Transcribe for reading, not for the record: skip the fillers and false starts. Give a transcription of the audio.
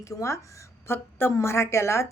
किंवा फक्त मराठ्याला.